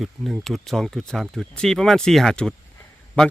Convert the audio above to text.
จุด 1 จุด 2 จุด 3 จุด 4 ประมาณ 4-5 จุด บาง